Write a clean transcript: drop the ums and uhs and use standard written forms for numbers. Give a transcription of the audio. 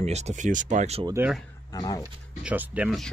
Missed a few spikes over there, and I'll just demonstrate.